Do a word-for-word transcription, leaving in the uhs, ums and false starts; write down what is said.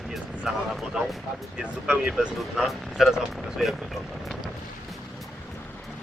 Jest zalana wodą, jest zupełnie bezludna i zaraz Wam pokazuję, jak wygląda.